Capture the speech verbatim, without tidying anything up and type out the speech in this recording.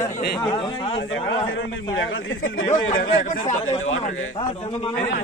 మూడు ఎకరాలు తీసుకుంది.